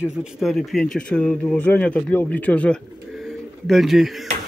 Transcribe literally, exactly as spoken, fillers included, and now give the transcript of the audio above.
Ze cztery, pięć jeszcze do dołożenia, tak obliczę, że będzie.